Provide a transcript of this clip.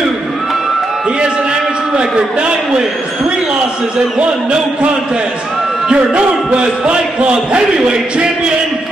He has an amateur record, 9 wins, 3 losses, and 1 no contest. Your Northwest Fight Club heavyweight champion,